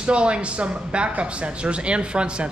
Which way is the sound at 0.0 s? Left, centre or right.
Right.